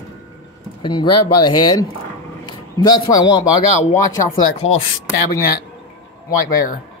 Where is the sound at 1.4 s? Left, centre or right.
Centre.